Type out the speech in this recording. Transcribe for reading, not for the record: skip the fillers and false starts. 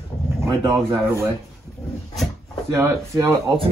My dog's out of the way. See how it alternates?